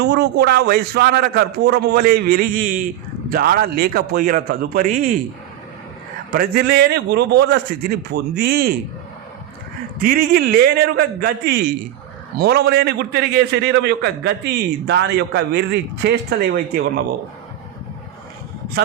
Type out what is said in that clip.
ఇరువురు కూడా వైశ్వానర కర్పూరము వలె వెలిగి జాడ లేకపోయిన తదుపరి ప్రతిలేని గురుబోధ స్థితిని పొంది తిరిగి లేనెరుగ గతి, మూలము లేని గుర్తెరిగే శరీరం యొక్క గతి, దాని యొక్క వెర్రి చేష్టలు ఏవైతే ఉన్నవో.